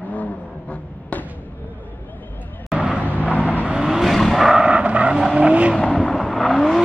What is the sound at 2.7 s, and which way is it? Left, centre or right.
Vehicle, centre.